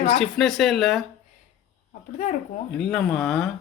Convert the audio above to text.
ஸ்டிஃப்னஸே இல்லை. அப்படிதான் இருக்கும். இல்லைம்மா.